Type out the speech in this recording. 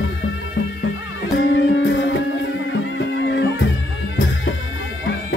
(no speech)